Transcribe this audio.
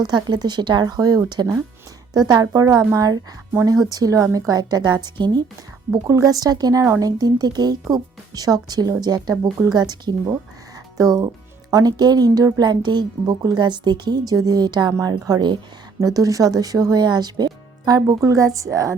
থাকলে তো সেটা আর হয়ে ওঠে না। তো তারপরও আমার মনে হচ্ছিল আমি কয়েকটা গাছ কিনি। বকুল গাছটা কেনার অনেক দিন থেকেই খুব শখ ছিল যে একটা বকুল গাছ কিনবো। তো অনেকের ইনডোর প্ল্যান্টেই বকুল গাছ দেখি, যদিও এটা আমার ঘরে নতুন সদস্য হয়ে আসবে। আর বকুল গাছ